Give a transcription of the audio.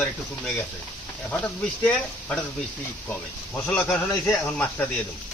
একটু কমে গেছে, হঠাৎ বৃষ্টি হঠাৎ বৃষ্টি কমে। মশলা কষানো হয়েছে, এখন মাছটা দিয়ে দেবো।